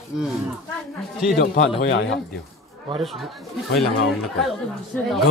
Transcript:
Chi do phat le hoi a hap diu. Hoi langa um na ko.